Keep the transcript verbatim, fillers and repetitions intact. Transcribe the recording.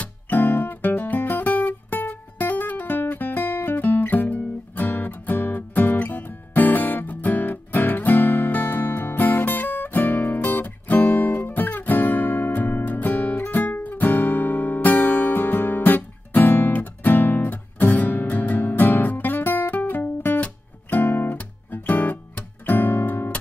(no speech)